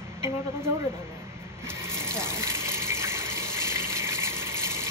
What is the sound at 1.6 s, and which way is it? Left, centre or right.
Water, centre.